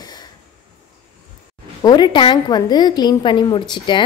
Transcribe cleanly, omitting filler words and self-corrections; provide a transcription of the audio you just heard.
ஒரு டேங்க் வந்து க்ளீன் பண்ணி முடிச்சிட்டேன்.